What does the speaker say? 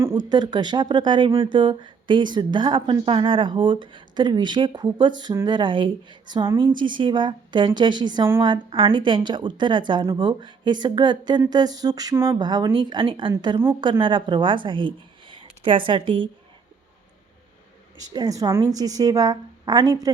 उत्तर कशा प्रकारे मिळतं ते सुद्धा आपण पाहणार आहोत. तर विषय खूपच सुंदर आहे. स्वामींची सेवा, त्यांच्याशी संवाद आणि त्यांच्या उत्तराचा अनुभव हे सगळं अत्यंत सूक्ष्म, भावनिक आणि अंतर्मुख करणारा प्रवास आहे. त्यासाठी स्वामींची सेवा आणि